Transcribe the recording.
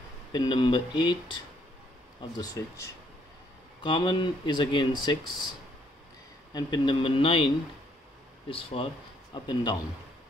Pin number 8 of the switch. Common is again 6, and pin number 9 is for up and down.